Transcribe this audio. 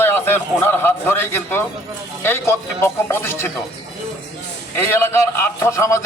আছেন, ওনার হাত ধরেই কিন্তু এই কর্তৃপক্ষ প্রতিষ্ঠিত। এই এলাকার আর্থসামাজিক।